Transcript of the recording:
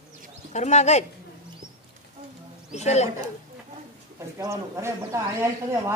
ઘરમાં ગઈ. છેલ્લે. પછી કહેવાનું, અરે બટા, અહીંયા તને.